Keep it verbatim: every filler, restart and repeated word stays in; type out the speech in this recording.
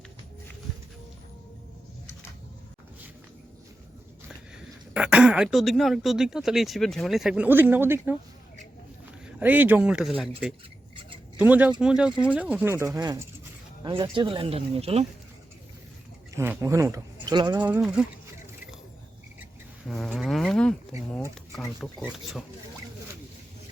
আরেকটু ওদিক না, আরেকটু ওদিক না, তাহলে এই ছিপের ঝামেলাই থাকবে না। ওদিক না, ওদিক না, আরে এই জঙ্গলটাতে লাগবে। তুমিও যাও, তুমিও যাও, তুমিও যাও, ওখানে ওঠো। হ্যাঁ, আমি যাচ্ছি তো ল্যান্ডার নিয়ে, চলো। হ্যাঁ, ওখানে ওঠো, চলো, আগে আগে আগে। হুম, তুমিও তো কাণ্ড করছো।